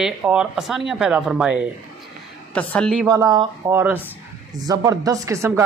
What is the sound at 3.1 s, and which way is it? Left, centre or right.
Speech, centre.